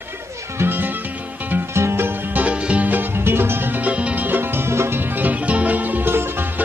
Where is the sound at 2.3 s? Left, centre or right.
Right.